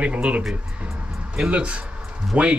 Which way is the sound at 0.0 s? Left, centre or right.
Right.